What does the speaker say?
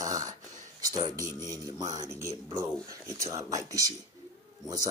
Start getting in your mind and getting blown until I like this shit. Once